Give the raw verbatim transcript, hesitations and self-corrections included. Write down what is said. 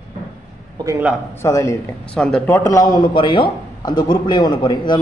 ஓகேங்களா? ஸோ அதான் எழுதியிருக்கேன். ஸோ அந்த டோட்டலாகவும் ஒன்று குறையும், அந்த குரூப்லேயும் ஒன்று குறையும். இதான்.